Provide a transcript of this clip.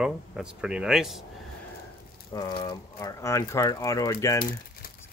That's pretty nice. Our on-card auto again.